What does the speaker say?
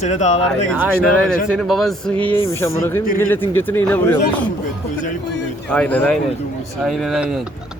Sene dağlarda gezmiş. Aynen. Senin baban sıhhiyeymiş amına koyayım. Milletin götüne iğne vuruyormuş. Özel kuvvet, özel kuvvet. Aynen. Koyduğumuz. Aynen.